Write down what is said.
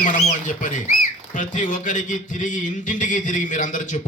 మనము అని చెప్పని ప్రతి ఒక్కరికి తిరిగి ఇంటింటికి తిరిగి మీరు అందరూ చెప్పు.